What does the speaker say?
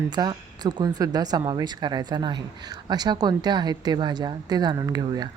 चुकूनसुद्धा समावेश करायचा नाही. अशा कोणत्या आहेत ते भाज्या ते जाणून घेऊया.